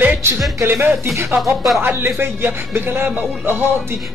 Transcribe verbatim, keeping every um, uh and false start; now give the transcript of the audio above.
لقيتش غير كلماتي اعبر عن اللي فيا بكلام أقول اهاتي.